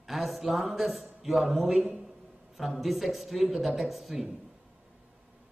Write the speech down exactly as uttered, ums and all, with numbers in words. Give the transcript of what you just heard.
As long as you are moving from this extreme to that extreme.